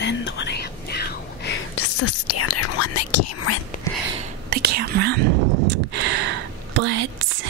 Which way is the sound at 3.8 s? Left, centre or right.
Right.